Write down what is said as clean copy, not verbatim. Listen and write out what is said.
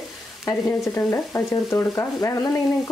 അരിഞ്ഞു വെച്ചിട്ടുണ്ട്, അത് ചേർത്ത് കൊടുക്കാം. വേണമെന്നുണ്ടെങ്കിൽ നിങ്ങൾക്ക്